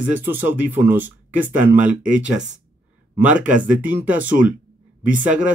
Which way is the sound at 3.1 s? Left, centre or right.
Centre.